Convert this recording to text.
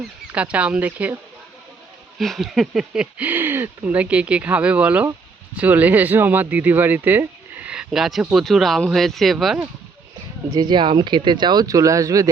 কাঁচা আম দেখে। তোমরা কে কে খাবে বলো, চলে এসো আমার দিদি বাড়িতে। গাছে প্রচুর আম হয়েছে এবার, যে যে আম খেতে চাও চলে আসবে।